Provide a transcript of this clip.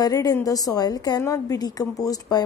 Buried in the soil, cannot be decomposed by